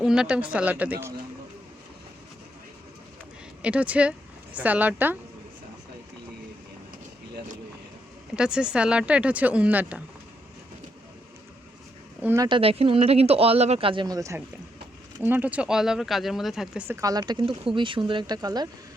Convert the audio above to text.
উন্নাটা এবং স্যালাডটা দেখি। এটা হচ্ছে স্যালাডটা, এটা হচ্ছে স্যালাডটা, এটা হচ্ছে উন্নাটা। উন্নাটা দেখেন, উন্নাটা কিন্তু অল ওভার কাজের মধ্যে থাকবে। উন্নাটা হচ্ছে অল ওভার কাজের মধ্যে থাকতেছে। কালারটা কিন্তু খুবই সুন্দর একটা কালার।